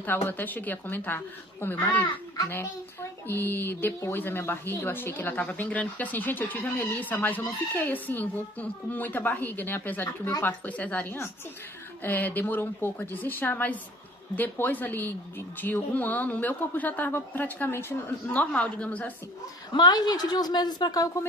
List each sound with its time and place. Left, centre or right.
0.0 s speech: left
18.4 s speech: centre
19.7 s speech: left